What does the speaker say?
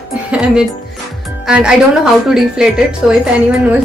And I don't know how to deflate it, so if anyone knows,